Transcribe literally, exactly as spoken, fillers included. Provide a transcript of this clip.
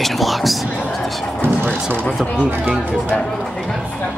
Vlogs. Alright, so we're about to boot game.